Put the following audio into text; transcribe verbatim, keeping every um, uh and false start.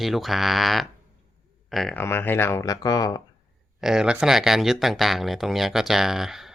ที่ลูกค้า เออเอามาให้เราแล้วก็ เออลักษณะการยึดต่างๆเนี่ยตรงนี้ก็จะ